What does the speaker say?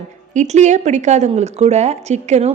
இட்லியே பிடிக்காதவங்களுக்கு கூட சிக்கனும்.